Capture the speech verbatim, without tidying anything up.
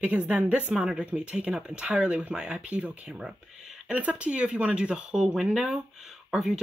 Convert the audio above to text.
Because then this monitor can be taken up entirely with my IPEVO camera. And it's up to you if you want to do the whole window or if you